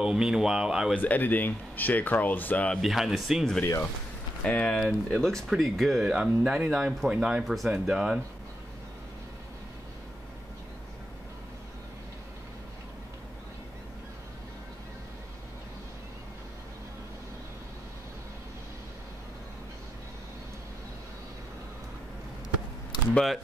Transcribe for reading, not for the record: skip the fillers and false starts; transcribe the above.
Meanwhile, I was editing Shay Carl's behind the scenes video, and it looks pretty good. I'm 99.9% done. But